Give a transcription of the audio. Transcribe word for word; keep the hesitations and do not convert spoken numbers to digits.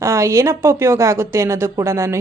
ಏನಪ್ಪ ಉಪಯೋಗ ಆಗುತ್ತೆ ಅನ್ನೋದು ಕೂಡ ನಾನು.